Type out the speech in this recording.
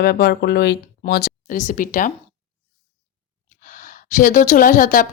ব্যবহার করলে ওই মজা রেসিপিটা। সেদ্ধ ছোলার সাথে।